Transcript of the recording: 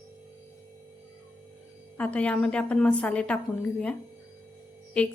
आता यामध्ये आपण मसाले टाकून घेऊया. एक